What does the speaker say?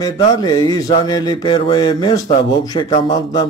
Медали и заняли первое место в общекомандном.